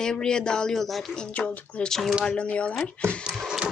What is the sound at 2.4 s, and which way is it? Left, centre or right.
Speech, left.